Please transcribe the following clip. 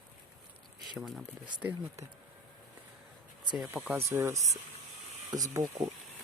Ще вона буде стигнути. Це я показую з боку.